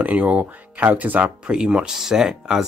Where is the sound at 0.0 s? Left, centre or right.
Right.